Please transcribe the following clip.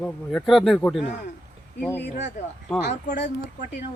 ಎಕರೆ 15 ಕೋಟಿನ? ಇಲ್ಲಿ ಇರೋದು. ಅವ್ರು ಕೊಡೋದು 3 ಕೋಟಿನೋ.